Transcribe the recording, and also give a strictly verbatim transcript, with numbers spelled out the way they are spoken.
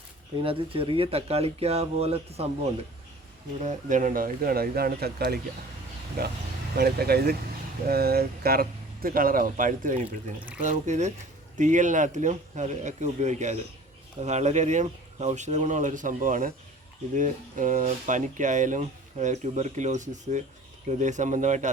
അപ്പോൾ ഇതിനകത്ത് ചെറിയ തക്കാളിക്ക പോലത്തെ സംഭവമുണ്ട്. ഇവിടെ ഇതാണ്, ഇത് കാണാം, ഇതാണ് തക്കാളിക്ക കേട്ടോ, മണിത്തക്കാളി. ഇത് കറുത്ത് കളറാവും പഴുത്ത് കഴിയുമ്പോഴത്തേന്. അപ്പോൾ നമുക്കിത് തീയലിനകത്തിലും അത് ഒക്കെ ഉപയോഗിക്കാം. ഇത് വളരെയധികം ഔഷധ ഗുണമുള്ളൊരു സംഭവമാണ്. ഇത് പനിക്കായാലും ട്യൂബർക്കുലോസിസ്, ഹൃദയ സംബന്ധമായിട്ട്.